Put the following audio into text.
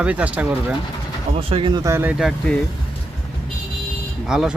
চেষ্টা করবেন অবশ্যই, কিন্তু তাহলে এটা একটি ভালো।